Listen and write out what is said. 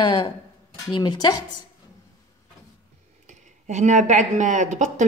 اللي من تحت. هنا بعد ما ضبطت.